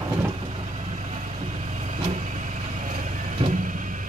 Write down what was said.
(no speech)